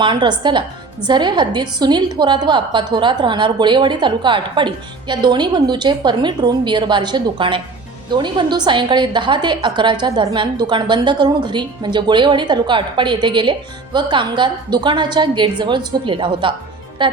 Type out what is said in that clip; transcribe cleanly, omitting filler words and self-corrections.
मान रस्त्याला झरे हद्दीत सुनील थोरात व आप्पा थोरात, राहणार गोळेवाडी, तालुका आटपाडी या दोन्ही बंधूचे permit room beer बारचे दुकान आहे. दोन्ही बंधू सायंकाळी 10 ते 11च्या दरम्यान दुकान बंद करून घरी म्हणजे गोळेवाडी, तालुका आटपाडी येथे गेले व कामगार दुकानाच्या गेटजवळ झोपलेला होता.